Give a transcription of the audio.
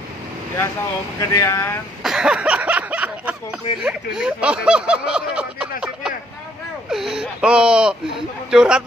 Biasa om, gedean. Fokus komplain ini kecil ini semua dari sana tuh nanti nasibnya. Oh, curhat.